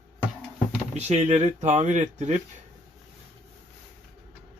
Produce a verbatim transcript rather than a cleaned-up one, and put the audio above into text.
Bir şeyleri tamir ettirip.